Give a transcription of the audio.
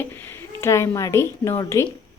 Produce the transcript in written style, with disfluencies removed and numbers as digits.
Try ಮಾಡಿ ನೋಡಿರಿ.